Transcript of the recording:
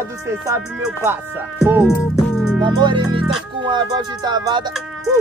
Cê sabe, meu passa. Oh. Na morenitas com a voz travada.